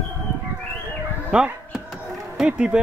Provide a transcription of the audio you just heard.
Nok. Iki.